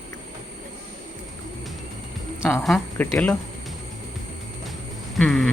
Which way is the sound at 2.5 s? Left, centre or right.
Centre.